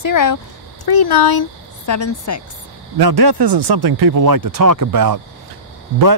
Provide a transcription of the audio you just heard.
3976. Now, death isn't something people like to talk about, but